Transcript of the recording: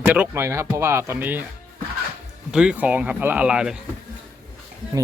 จะรกหน่อยนะครับ เพราะว่าตอนนี้ รื้อของครับอะไรอะไรเลย